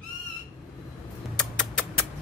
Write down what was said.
(no speech)